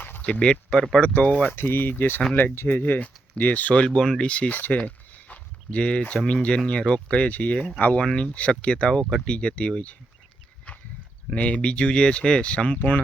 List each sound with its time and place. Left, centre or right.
0.2 s speech: left
1.0 s speech: left
1.5 s speech: left
3.8 s speech: centre
4.3 s a sound: left
6.2 s speech: left
8.9 s speech: centre
10.7 s a sound: left
11.3 s speech: left